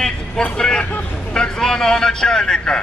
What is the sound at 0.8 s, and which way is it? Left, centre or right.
Speech, left.